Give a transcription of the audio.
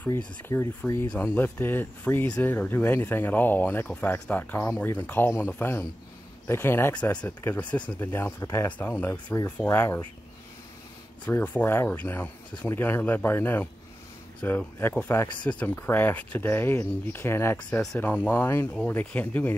Freeze the security freeze, unlift it, freeze it, or do anything at all on Equifax.com, or even call them on the phone. They can't access it because their system's been down for the past, I don't know, 3 or 4 hours. 3 or 4 hours now. Just want to get out here and let everybody know. So Equifax system crashed today and you can't access it online, or they can't do anything.